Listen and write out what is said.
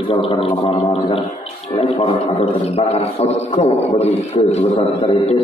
Meninggalkan lapangan menghasilkan lempar atau tendangan out gawang bagi kesebelasan dari.